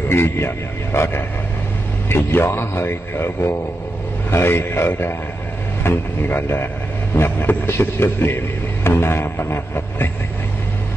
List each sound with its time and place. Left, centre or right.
0.1 s a man's voice: left